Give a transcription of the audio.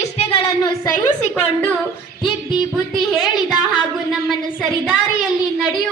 ಚೇಷ್ಟೆಗಳನ್ನು ಸಹಿಸಿಕೊಂಡು ತಿದ್ದಿ ಬುದ್ಧಿ ಹೇಳಿದ ಹಾಗೂ ನಮ್ಮನ್ನು ಸರಿದಾರಿಯಲ್ಲಿ ನಡೆಯುವ.